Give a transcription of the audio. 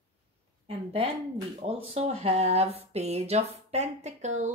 And then we also have Page of Pentacles.